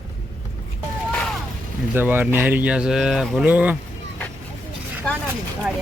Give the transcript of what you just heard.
બધા બહાર નિહારી ગયા છે. બોલો.